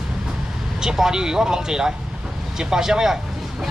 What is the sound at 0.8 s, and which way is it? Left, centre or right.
Speech, centre.